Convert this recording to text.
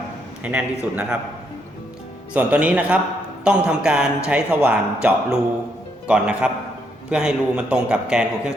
ให้แน่นที่สุดนะครับ ส่วนตัวนี้นะครับต้องทำการใช้สว่านเจาะรูก่อนนะครับ เพื่อให้รูมันตรงกับแกนของเครื่อง